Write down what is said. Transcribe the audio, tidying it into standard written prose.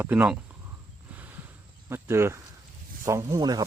พี่น้อง มาเจอสองฮูเลยครับ